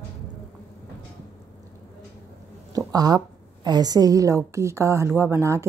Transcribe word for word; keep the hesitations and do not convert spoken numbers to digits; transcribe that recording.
तो आप ऐसे ही लौकी का हलवा बना के।